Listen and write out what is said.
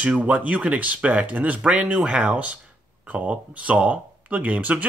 To what you can expect in this brand new house called Saw, the Games of